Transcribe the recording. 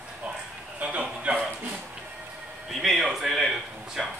哦，像这种评价软体，里面也有这一类的图像。